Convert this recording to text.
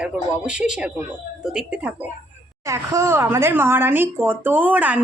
করবো, অবশ্যই শেয়ার করবো, তো দেখতে থাকো। দেখো আমাদের মহারানী কত রান্না।